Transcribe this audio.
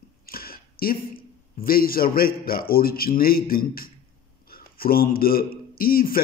If vasa recta originating from the